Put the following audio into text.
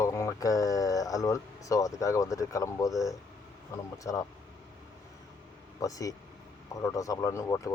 உங்களுக்கு அலுவல். ஸோ அதுக்காக வந்துட்டு கிளம்பும்போது நானும் மச்சானா பசி பரோட்டா சாப்பிட்லான்னு ஹோட்டலுக்கு.